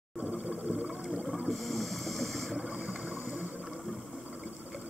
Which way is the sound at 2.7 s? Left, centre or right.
Right.